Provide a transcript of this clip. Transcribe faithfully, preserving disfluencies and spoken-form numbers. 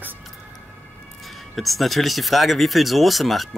Jetzt natürlich die Frage, wie viel Soße macht man?